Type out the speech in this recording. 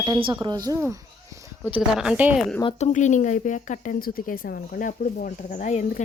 Curtains ఒకరోజు ఉతుకుతాను. అంటే మొత్తం క్లీనింగ్ అయిపోయాక కర్టెన్స్ ఉతికేసాం అనుకోండి, అప్పుడు బాగుంటుంది కదా. ఎందుకంటే.